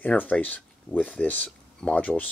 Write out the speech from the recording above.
interface with this module.